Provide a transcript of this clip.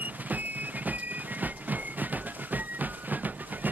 (no speech)